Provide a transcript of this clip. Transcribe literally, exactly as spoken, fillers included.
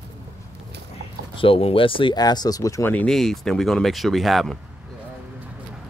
So when Wesley asks us which one he needs, then we're gonna make sure we have them.